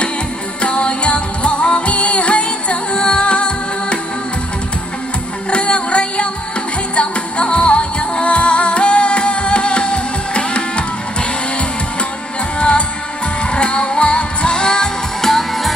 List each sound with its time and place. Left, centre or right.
0.6 s music: left
5.5 s music: left
12.5 s music: left
15.2 s music: centre